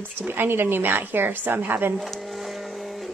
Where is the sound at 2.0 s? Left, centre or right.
Centre.